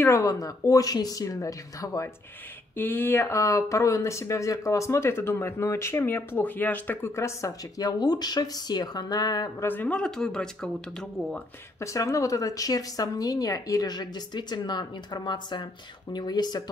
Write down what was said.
Очень сильно ревновать. И порой он на себя в зеркало смотрит и думает: ну чем я плох, я же такой красавчик, я лучше всех, она разве может выбрать кого-то другого? Но все равно вот этот червь сомнения или же действительно информация у него есть о том,